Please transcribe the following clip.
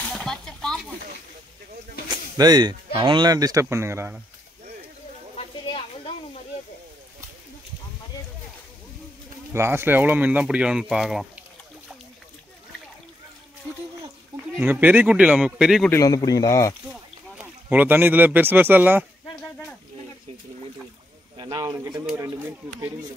டேய் அவன்லாம் டிஸ்டர்ப் பண்ணுங்கிறான். லாஸ்ட்டில் எவ்வளோ மீன் தான் பிடிக்கலாம்னு பார்க்கலாம். இங்கே பெரிய குட்டியில் வந்து பிடிங்கடா. இவ்வளோ தண்ணி இதில் பெருசு பெருசாக இல்லை. ஏன்னா அவனுக்கிட்ட இருந்து ஒரு 2 மீன் பெரிய மீன்.